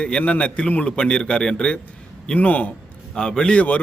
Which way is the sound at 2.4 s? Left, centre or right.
Left.